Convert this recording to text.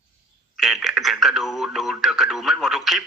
แต่ก็ดูไม่หมดทุกคลิป